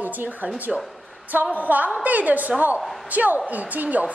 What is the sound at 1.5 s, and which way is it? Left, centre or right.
A woman's voice, right.